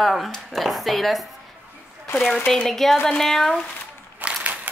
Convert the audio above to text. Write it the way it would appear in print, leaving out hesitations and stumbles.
Let's see, let's put everything together now.